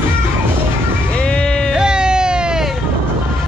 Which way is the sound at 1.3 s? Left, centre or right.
Centre.